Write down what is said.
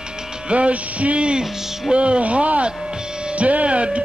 The sheets were hot, dead.